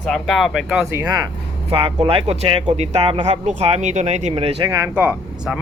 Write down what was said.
398945 ฝากกดไลค์กดแชร์กดติดตามนะครับ ลูกค้ามีตัวไหนที่ไม่ได้ใช้งานก็สามารถ